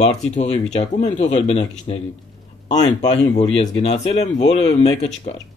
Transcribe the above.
Բարձիթողի վիճակում են թողել բնակիչներին։ Այն պահին, որ ես գնացել եմ, որևէ մեկը չկար։